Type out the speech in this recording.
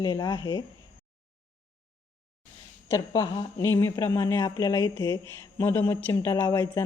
आहे. तर पहा, नेहमीप्रमाणे आपल्याला इथे मधोमध चिमटा लावायचा.